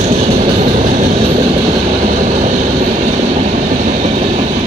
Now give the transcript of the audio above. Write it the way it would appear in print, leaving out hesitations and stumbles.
(no speech)